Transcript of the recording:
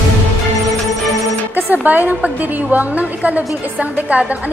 Kasabay ng pagdiriwang ng 11 dekadang